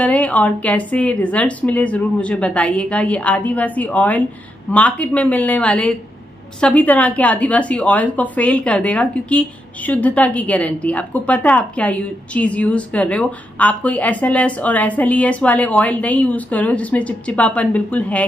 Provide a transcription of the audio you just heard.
करें और कैसे रिजल्ट्स मिले ज़रूर मुझे बताइएगा। ये आदिवासी ऑयल मार्केट में मिलने वाले सभी तरह के आदिवासी ऑयल को फेल कर देगा, क्योंकि शुद्धता की गारंटी। आपको पता है आप क्या चीज़ यूज़ कर रहे हो। आप कोई SLS और SLES वाले ऑयल नहीं यूज़ कर रहे हो जिसमें चिपचिपापन बिल्कुल है।